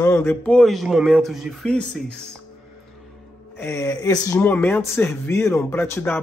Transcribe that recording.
Depois de momentos difíceis, esses momentos serviram para te dar